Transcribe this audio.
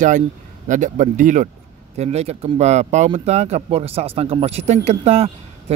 Jaiñ la dep ban die lut. Te hynrei katkum ba paw mynta ka por ka sah tang kumba shiteng kynta. Te